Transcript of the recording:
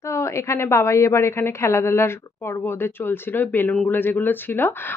তো এখানে বাবাই এবার এখানে খেলাধুলার পর্ব ওদের চলছিল, ওই বেলুনগুলো যেগুলো ছিল।